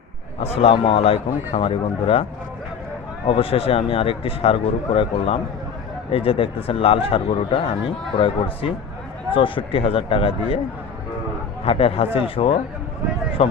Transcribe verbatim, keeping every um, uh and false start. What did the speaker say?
আসসালামু আলাইকুম খামারি বন্ধুরা, অবশেষে আমি আরেকটি ষাঁড় গরু ক্রয় করলাম। এই যে দেখতেছেন লাল ষাঁড় গরুটা আমি ক্রয় করছি চৌষট্টি হাজার টাকা দিয়ে, হাটের হাসিল সহ।